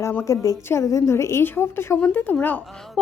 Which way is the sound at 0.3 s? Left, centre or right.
Left.